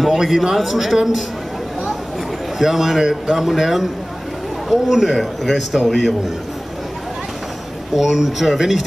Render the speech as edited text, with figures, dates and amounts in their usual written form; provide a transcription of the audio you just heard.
Originalzustand, ja, meine Damen und Herren, ohne Restaurierung. Und wenn ich